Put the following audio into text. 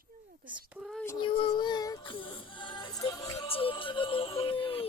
Справжні лелеки. Дивіться, які вони.